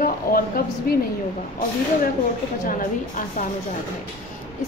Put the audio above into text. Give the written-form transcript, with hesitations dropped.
और कब्ज़ भी नहीं होगा और भीगे हुए अखरोट को पचाना भी आसान हो जाता है।